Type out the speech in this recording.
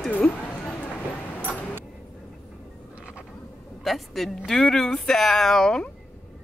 That's the doo-doo sound.